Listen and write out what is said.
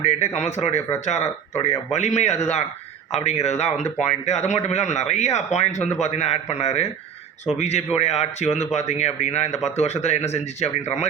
Update. Kamal சாருடைய பிரச்சாரத்துடைய வலிமை அதுதான் அப்படிங்கிறது தான் வந்து பாயிண்ட்டு. அது மட்டும் இல்லாமல் நிறையா பாயிண்ட்ஸ் வந்து பார்த்தீங்கன்னா ஆட் பண்ணார். ஸோ பிஜேபியோடைய ஆட்சி வந்து பார்த்தீங்க அப்படின்னா இந்த 10 வருஷத்தில் என்ன செஞ்சிச்சு அப்படின்ற மாதிரி.